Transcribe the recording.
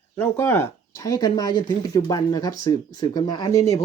เราก็ใช้กันมาจนถึงปัจจุบันนะครับ สืบกันมาอันนี้นี่